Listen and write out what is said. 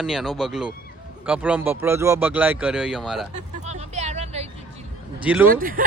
Nano બગલો કપડો બપડો જો બગલાય કર્યો ઈ અમારા જીલું.